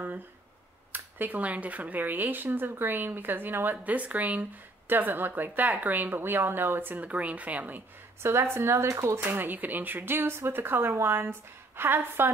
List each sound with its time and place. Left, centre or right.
0.9 s speech: right
8.2 s speech: right
9.3 s speech: right
10.9 s speech: right